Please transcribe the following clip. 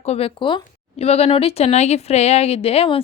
ಹಾಕೋಬೇಕು. ಇವಾಗ ನೋಡಿ, ಚೆನ್ನಾಗಿ ಫ್ರೈ ಆಗಿದೆ. ಒಂದು.